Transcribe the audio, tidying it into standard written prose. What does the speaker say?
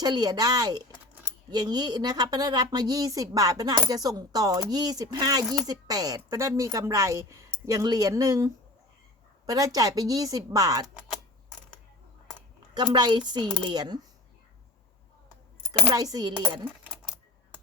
เฉลี่ยได้ อย่างนี้นะคะป้าได้รับมา 20 บาทป้านาอาจจะส่งต่อ 25 28ป้าได้มีกำไรอย่างเหรียญหนึ่ง ป้าได้จ่ายไป 20 บาท กำไร4เหรียญ กำไร4เหรียญ